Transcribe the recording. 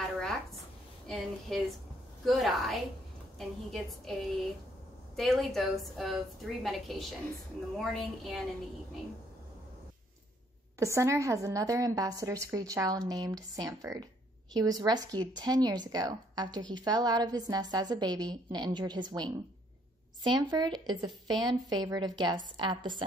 Cataracts in his good eye, and he gets a daily dose of 3 medications in the morning and in the evening. The center has another ambassador screech owl named Sanford. He was rescued 10 years ago after he fell out of his nest as a baby and injured his wing. Sanford is a fan favorite of guests at the center.